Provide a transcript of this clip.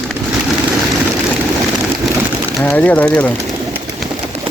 হ্যাঁ, এদিকে দাও, এদিকে দাও।